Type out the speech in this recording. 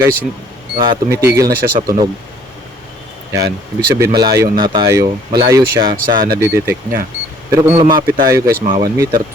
Guys, tumitigil na siya sa tunog. Yan. Ibig sabihin malayo na tayo. Malayo siya sa nadidetect niya. Pero kung lumapit tayo guys, mga 1 meter,